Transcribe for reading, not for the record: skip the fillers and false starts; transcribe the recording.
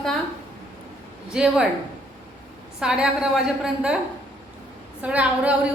आता जेवण 11:30 वाजेपर्यंत सगळे आवरावरी.